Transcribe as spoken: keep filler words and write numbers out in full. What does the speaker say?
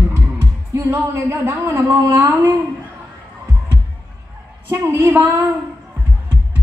ยืนลองเลยเดี๋ยวดังมานักลองแล้วนี่ ช่างดีบ้าง